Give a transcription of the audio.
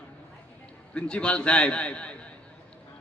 Principal Saheb.